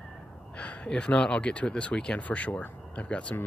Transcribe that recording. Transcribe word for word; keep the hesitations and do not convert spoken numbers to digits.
If not, I'll get to it this weekend for sure. I've got some